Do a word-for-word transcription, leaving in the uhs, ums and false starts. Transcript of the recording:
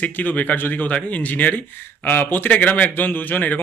শিক্ষিত বেকার যদি কেউ থাকে, ইঞ্জিনিয়ারিং, প্রতিটা গ্রামে একজন দুজন এরকম।